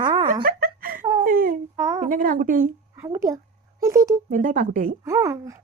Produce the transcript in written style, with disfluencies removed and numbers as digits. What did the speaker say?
പിന്നെ എങ്ങനെ ആൺകുട്ടിയായി? ആൺകുട്ടിയോ? വലുതായിട്ട്. വലുതായി ആൺകുട്ടിയായി. ആ.